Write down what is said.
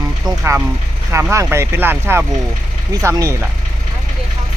ตรงข้ามทางไปเป็นร้านชาบู มีซ้ำนี่ล่ะ อันนี้เขา